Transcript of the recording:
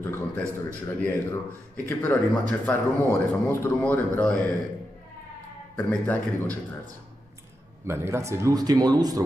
Il contesto che c'era dietro e che però cioè fa rumore, fa molto rumore, però permette anche di concentrarsi. Bene, grazie. L'ultimo lustro.